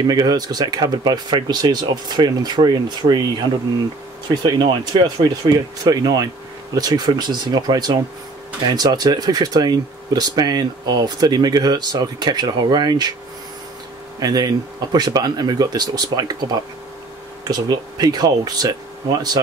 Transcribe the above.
Megahertz, because that covered both frequencies of 303 and 339, 303 to 339 are the two frequencies this thing operates on. And so I set 315 with a span of 30 megahertz so I could capture the whole range. And then I push the button and we've got this little spike pop up because I've got peak hold set, right? So